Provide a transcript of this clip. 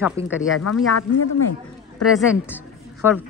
Shopping करी आज। Mummy याद नहीं है तुम्हें? Present for.